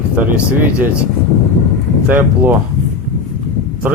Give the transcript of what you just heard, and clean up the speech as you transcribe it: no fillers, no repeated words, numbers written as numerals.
Ліхтарі світять, тепло.